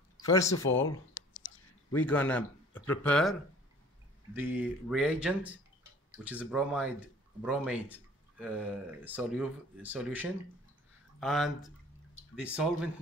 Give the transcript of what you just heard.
First of all, we're gonna prepare the reagent, which is a bromate solution, and the solvent.